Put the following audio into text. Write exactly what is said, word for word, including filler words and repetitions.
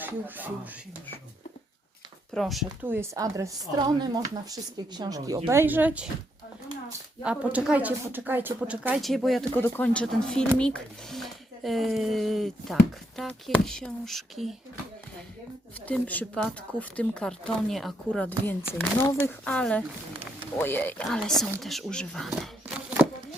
Już, już, już. Proszę, tu jest adres strony, można wszystkie książki obejrzeć. A poczekajcie, poczekajcie, poczekajcie, bo ja tylko dokończę ten filmik. Yy, tak, takie książki. W tym przypadku, w tym kartonie akurat więcej nowych, ale ojej, ale są też używane.